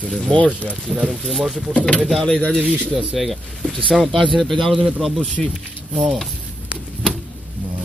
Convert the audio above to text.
Može, ja ti garantujem da može, pošto pedale i dalje višlje od svega. Znači samo pazi na pedalu da ne probuši ovo.